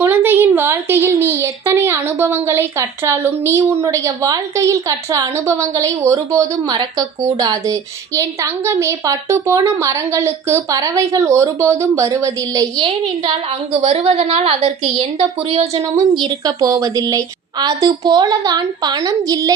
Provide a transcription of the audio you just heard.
குழந்தையின் வாழ்க்கையில் நீ எத்தனை அனுபவங்களை கற்றாலும் நீ உன்னுடைய வாழ்க்கையில் கற்ற அனுபவங்களை ஒருபோதும் மறக்கக்கூடாது. என் தங்கமே, பட்டுப்போன மரங்களுக்கு பறவைகள் ஒருபோதும் வருவதில்லை. ஏனென்றால் அங்கு வருவதனால் அதற்கு எந்த பிரயோஜனமும் இருக்க போவதில்லை. அது போலதான் பணம் இல்லை.